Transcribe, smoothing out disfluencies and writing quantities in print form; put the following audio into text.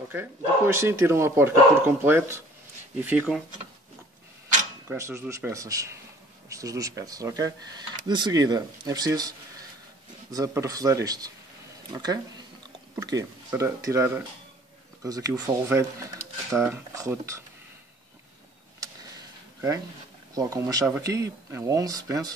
Ok? Depois sim, tiram a porca por completo e ficam com estas duas peças. Estas duas peças, ok? De seguida é preciso desaparafusar isto, ok? Porquê? Para tirar depois aqui o fole velho que está roto. Ok? Colocam uma chave aqui, é 11, penso.